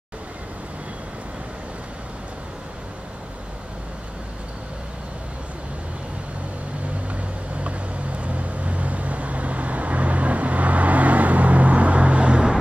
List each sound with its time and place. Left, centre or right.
8.2 s vehicle: right